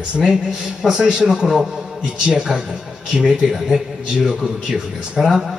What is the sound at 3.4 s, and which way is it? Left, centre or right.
A man's voice, centre.